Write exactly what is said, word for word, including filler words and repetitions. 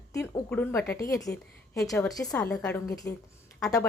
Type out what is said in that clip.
तीन उकडून बटाटे घेतलेत, ह्याच्यावरची सालं काढून घेतलीत. आता.